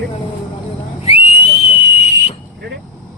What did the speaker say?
Ready.